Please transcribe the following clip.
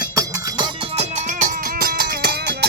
મારી વાલા.